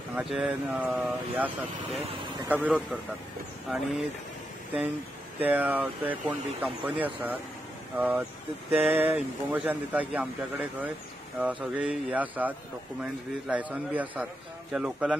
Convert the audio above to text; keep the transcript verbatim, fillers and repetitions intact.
हांगाचे हे आसात ते ताका विरोध करतात आनी ते ते कोण ती कंपनी आसात ते इन्फॉर्मेशन दिता की आमच्या कडेन खंय सगळी हे आसात, डॉक्युमेंट्स बी, लायसन बी आसात, जे लोकलान.